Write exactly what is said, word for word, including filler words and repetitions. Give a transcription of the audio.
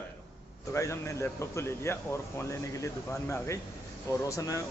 तो गाइस हमने लैपटॉप तो ले लिया और फ़ोन लेने के लिए दुकान में आ गई। और रोशन।